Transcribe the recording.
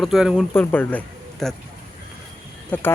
पडतोय आणि ऊन पण पडलंय त्यात. तर काय.